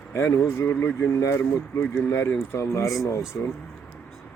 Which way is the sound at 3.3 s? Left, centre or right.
Left.